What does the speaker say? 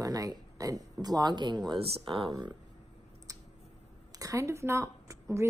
And I vlogging was kind of not really.